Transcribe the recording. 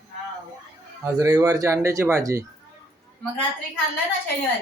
आज रविवारची अंड्याची भाजी. मग रात्री खाल्लं ना शनिवारी.